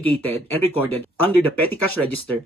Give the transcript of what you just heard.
And recorded under the petty cash register.